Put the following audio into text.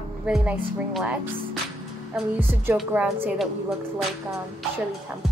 Really nice ringlets. And we used to joke around and say that we looked like Shirley Temple.